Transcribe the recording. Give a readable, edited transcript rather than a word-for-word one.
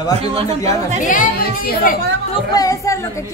Bien, tú puedes ser lo que